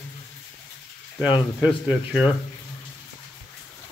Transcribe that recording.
Down in the piss ditch here.